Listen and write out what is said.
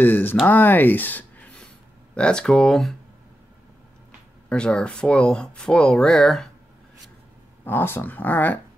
Nice. That's cool. There's our foil rare. Awesome. All right.